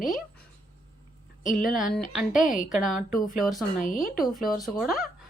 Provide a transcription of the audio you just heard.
ఇల్లు అంటే ఇక్కడ 2 ఫ్లోర్స్ ఉన్నాయి. 2 ఫ్లోర్స్ కూడా.